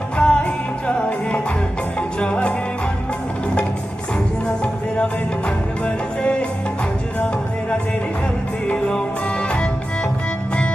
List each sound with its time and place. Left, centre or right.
0.2 s music: centre
8.6 s music: centre